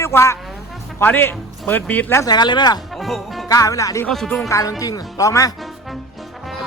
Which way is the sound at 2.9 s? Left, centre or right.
Centre.